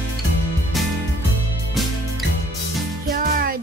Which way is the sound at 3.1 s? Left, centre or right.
Right.